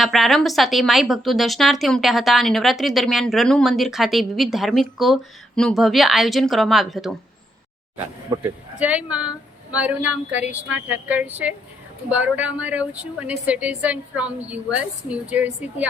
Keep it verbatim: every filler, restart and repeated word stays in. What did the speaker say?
પ્રારંભ સાથે માઈ ભક્તો દર્શનાર્થે ઉમટ્યા હતા અને નવરાત્રી દરમિયાન રનુ મંદિર ખાતે વિવિધ ધાર્મિકનું ભવ્ય આયોજન કરવામાં આવ્યું હતું. જય માં. મારું નામ કરિશ્મા ઠક્કર છે. હું બરોડામાં રહું છું અને citizen from US, new જર્સીથી.